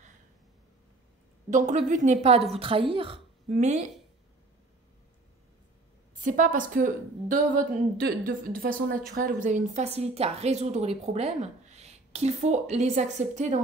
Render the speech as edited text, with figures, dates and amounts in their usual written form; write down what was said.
Donc le but n'est pas de vous trahir, mais c'est pas parce que de façon naturelle, vous avez une facilité à résoudre les problèmes qu'il faut les accepter dans